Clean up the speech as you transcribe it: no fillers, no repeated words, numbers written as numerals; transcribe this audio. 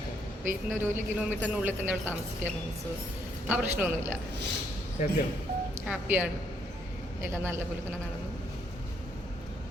വീട്ടിന്റെ ഒരു കിലോമീറ്ററിനുള്ളിൽ തന്നെ അവൾ താമസിക്കാൻ പോകും. സോ ആ പ്രശ്നമൊന്നുമില്ല. ഹാപ്പിയാണ്. ഹാപ്പിയാണ്. എല്ലാം നല്ലപോലെ തന്നെ നടന്നു.